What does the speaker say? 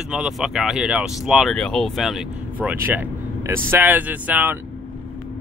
Motherfucker out here that will slaughter their whole family for a check. As sad as it sounds.